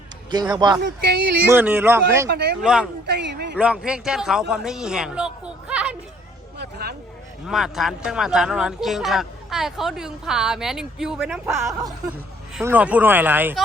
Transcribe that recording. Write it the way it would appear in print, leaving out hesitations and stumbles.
เก่งครับบ่ เก่งอีหลี มื้อนี้ร้องเพลง ร้องเพลงแทนเขาพร้อมได้อีแหง โลกคุกขั้น มาตรฐาน มาตรฐานจังมาตรฐานนั้นเก่งคัก ไอ้เขาดึงผาแม่นิ่งปิวไปน้ำผาเขา มึงนอนผู้น้อยหลาย